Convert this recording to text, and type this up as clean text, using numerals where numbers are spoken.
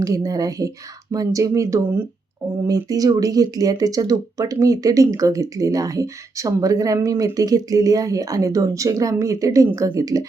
घेणार आहे. म्हणजे मी मेथी जेवढी घेतली आहे त्याच्या दुप्पट मी इथे डिंक घेतलेला आहे. 100 ग्रॅम मी मेथी घेतलेली आहे आणि 200 ग्रॅम मी इथे डिंक घेतलं.